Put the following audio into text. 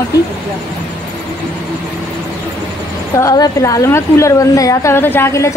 की। तो अब फिलहाल में कूलर बंद है जाता है, तो जाके ले।